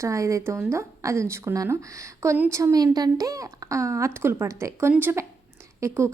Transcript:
ఏదైతే ఉందో అది ఉంచుకున్నాను. కొంచెం ఏంటంటే అతుకులు పడతాయి, కొంచెమే, ఎక్కువ.